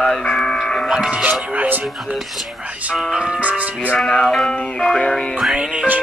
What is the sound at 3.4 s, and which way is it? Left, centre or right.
Speech, right.